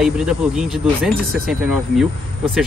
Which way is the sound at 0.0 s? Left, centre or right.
Centre.